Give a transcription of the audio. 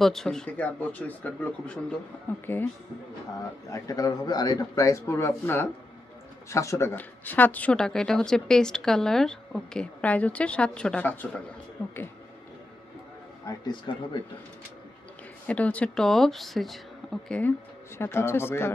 বছর। 3 থেকে 8 বছর স্কার্টগুলো খুবই সুন্দর। ওকে। আর একটা কালার হবে। আর এটা প্রাইস পড়বে আপনার 700 টাকা। 700 টাকা। এটা হচ্ছে paste colour. ওকে, প্রাইস হচ্ছে 700 টাকা। 700 টাকা। ওকে। আরেকটা স্কার্ট হবে এটা। এটা হচ্ছে টপস। ওকে, সাথে হচ্ছে।